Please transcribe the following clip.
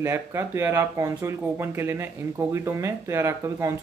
Lab का। तो यार आप कंसोल को ओपन कर लेना है इनकॉग्निटो में। तो यार आपका भी कंसोल।